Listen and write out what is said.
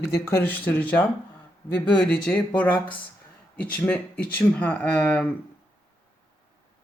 Bir de karıştıracağım ve böylece boraks içim.